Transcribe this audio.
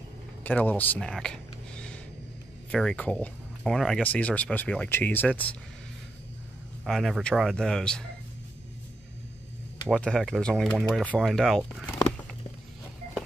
Get a little snack. Very cool. I wonder, I guess these are supposed to be like Cheez-Its. I never tried those. What the heck, there's only one way to find out.